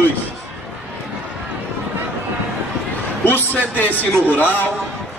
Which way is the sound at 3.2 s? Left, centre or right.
Left.